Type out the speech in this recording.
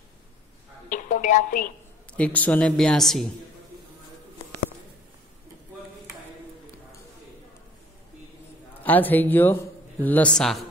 182. 182. આ થઈ ગયો લસા.